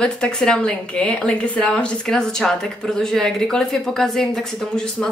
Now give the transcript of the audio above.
Tak si dám linky. Linky si dávám vždycky na začátek, protože kdykoliv je pokazím, tak si to můžu smazat.